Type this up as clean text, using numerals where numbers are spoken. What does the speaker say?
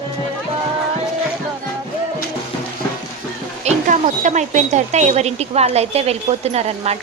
ఇంకా మొత్తం అయిపోయిన తర్వాత ఎవరింటికి వాళ్ళైతే వెళ్ళిపోతున్నారనమాట.